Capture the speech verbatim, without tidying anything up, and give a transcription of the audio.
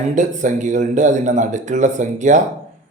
രണ്ട് സംഖ്യകളുണ്ട്, അതിന്റെ നടുക്കുള്ള സംഖ്യ.